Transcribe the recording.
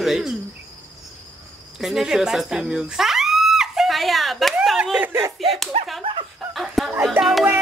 Right. Can you show us a few moves? Haya, basta move na Sieku, come.